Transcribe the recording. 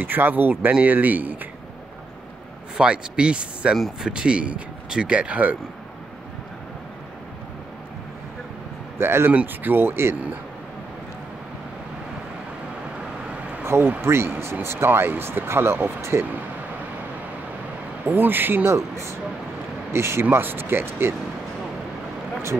She travelled many a league, fights beasts and fatigue to get home. The elements draw in, cold breeze and skies the colour of tin. All she knows is she must get in. To